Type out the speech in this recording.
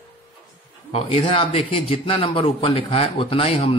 और इधर आप देखिए जितना नंबर ऊपर लिखा है उतना ही हम।